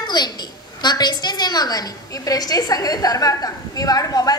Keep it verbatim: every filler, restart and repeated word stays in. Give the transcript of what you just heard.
ఏంటి? మా ప్రెస్టేజ్ ఏమవ్వాలి? ఈ ప్రెస్టేజ్ సంగతి తర్వాత. మీ వాడు మొబైల్.